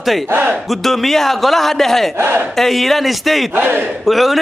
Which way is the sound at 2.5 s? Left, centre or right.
Centre.